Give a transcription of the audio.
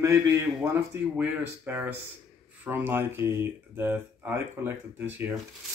Maybe one of the weirdest pairs from Nike that I collected this year.